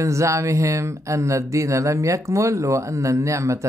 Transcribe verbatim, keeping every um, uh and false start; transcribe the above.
زعمهم أن الدين لم يكمل وأن النعمة.